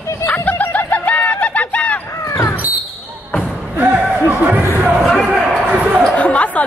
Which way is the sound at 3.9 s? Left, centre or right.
Right.